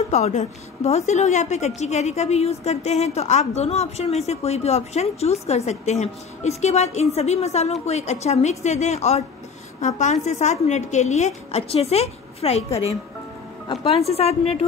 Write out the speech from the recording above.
Powder. बहुत से लोग यहाँ पे कच्ची कैरी का भी यूज़ करते हैं, तो आप दोनों ऑप्शन में से कोई भी ऑप्शन चूज़ कर सकते हैं। इसके बाद इन सभी मसालों को एक अच्छा मिक्स दे दें और 5 से 7 मिनट के लिए अच्छे से फ्राई करें। अब 5 से 7 मिनट हो।